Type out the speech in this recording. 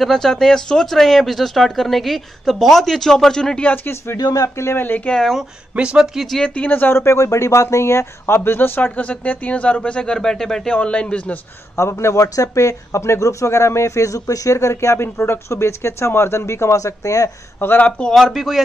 करना चाहते हैं, सोच रहे हैं बिजनेस स्टार्ट करने की, तो बहुत ही अच्छी अपॉर्चुनिटी आज की इस वीडियो में आपके लिए मैं लेके आया हूं। मिस मत कीजिए। 3000 रुपए कोई बड़ी बात नहीं है, आप बिजनेस स्टार्ट कर सकते हैं 3000 रुपए से घर बैठे बैठे ऑनलाइन बिजनेस। आप अपने व्हाट्सएप पे, अपने ग्रुप्स वगैरह में, फेसबुक पे शेयर करके आप इन प्रोडक्ट्स को बेच के अच्छा मार्जिन भी कमा सकते हैं। अगर आपको और भी कोई